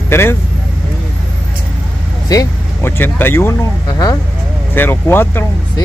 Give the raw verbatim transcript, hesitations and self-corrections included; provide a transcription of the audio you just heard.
Tres. ¿Sí? ochenta y uno. Ajá. cero cuatro. Sí.